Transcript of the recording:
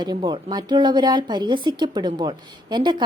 വരുമ്പോൾ, മറ്റുള്ളവരാൽ പരിഹസിക്കപ്പെടുമ്പോൾ എന്റെ.